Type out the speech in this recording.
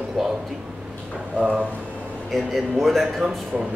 Quality. And where that comes from.